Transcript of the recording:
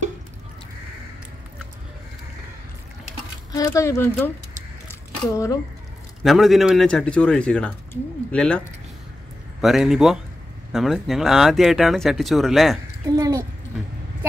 അതൊക്കെ ചോറും. നമ്മൾ ഇതിനു മുന്നേ ചട്ടിച്ചോറ് കഴിച്ചിക്കണ? ഇല്ലല്ലോ. പറയുന്നിപ്പോ ഞങ്ങൾ ആദ്യമായിട്ടാണ് ചട്ടിച്ചോറ് അല്ലേ? തിന്നണേ.